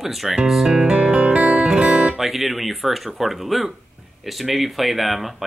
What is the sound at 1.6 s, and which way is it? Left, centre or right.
Guitar, centre.